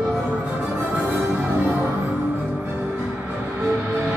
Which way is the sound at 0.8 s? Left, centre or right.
Right.